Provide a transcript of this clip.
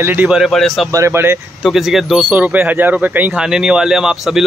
LED भरे पड़े, सब भरे पड़े, तो किसी के 200 रुपये 1000 रुपये कहीं खाने नहीं वाले हम। आप सभी।